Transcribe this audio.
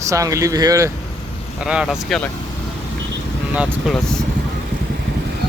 सांगली भेळ राडाच केलाय, नाचकुळच.